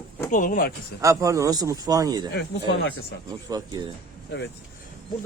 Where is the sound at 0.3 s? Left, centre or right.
Left.